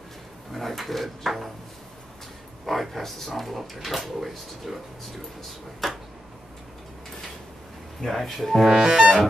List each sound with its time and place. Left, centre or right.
0.5 s drawer open or close: centre
2.6 s speech: centre
5.8 s speech: centre
8.1 s speech: centre